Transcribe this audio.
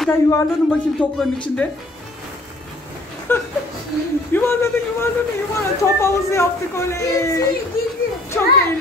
Yuvarlanın bakayım topların içinde. Yuvarlanın, yuvarlanın, yuvarlanın. Top havuzu yaptık, oley. Çok eğlenceli.